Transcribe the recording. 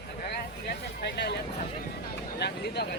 लागली.